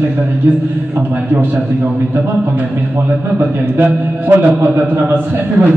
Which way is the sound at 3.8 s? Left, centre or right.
Right.